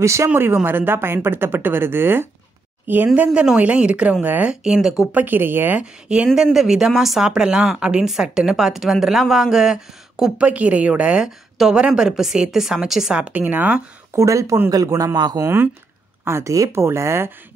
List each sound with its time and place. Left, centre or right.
0.0 s speech: right
0.3 s speech: right
3.5 s speech: right
4.5 s a woman's voice: centre
5.1 s speech: right
5.8 s speech: right
6.3 s a woman's voice: centre
10.3 s a woman's voice: right; by 13.1 s centre
13.3 s speech: right
14.1 s speech: right
14.9 s a man's voice: right
16.3 s speech: right
16.8 s a man's voice: right